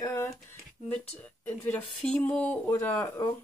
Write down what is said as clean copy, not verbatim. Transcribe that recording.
mit entweder Fimo oder